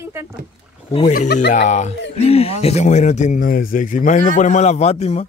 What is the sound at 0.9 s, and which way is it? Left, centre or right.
Speech, left.